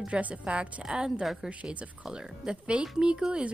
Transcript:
Dress effect and darker shades of color. The fake Miku is